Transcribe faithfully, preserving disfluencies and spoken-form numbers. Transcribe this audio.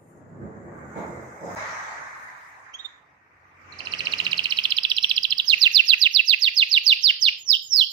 (no speech)